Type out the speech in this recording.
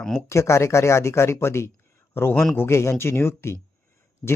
मुख्य कार्यकारी अधिकारीपदी रोहन घुगे यांची नियुक्ती.